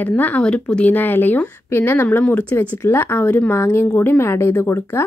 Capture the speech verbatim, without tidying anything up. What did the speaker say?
ആ ഒരു പുതിന ഇലയും പിന്നെ നമ്മൾ മുറിച്ച് വെച്ചിട്ടുള്ള ആ ഒരു മാങ്ങയും കൂടി ആഡ് ചെയ്ത് കൊടുക്കുക.